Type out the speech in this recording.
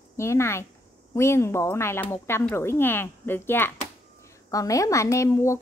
Như thế này, nguyên bộ này là 150.000, được chưa? Còn nếu mà anh em mua.